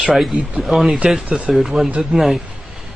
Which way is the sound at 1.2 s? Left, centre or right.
Centre.